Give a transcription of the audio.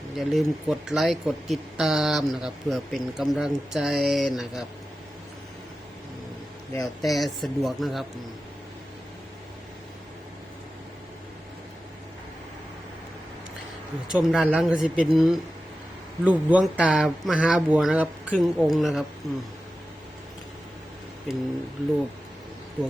อย่าลืมกดไลค์กดติดตามนะครับ เพื่อเป็นกำลังใจนะครับ แล้วแต่สะดวกนะครับ ชมด้านหลังก็จะเป็น รูปดวงตามหาบัวนะครับ ครึ่งองค์นะครับ เป็นรูป ดวง